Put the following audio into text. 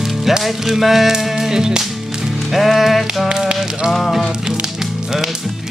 L'être humain est un grand tout, un tout.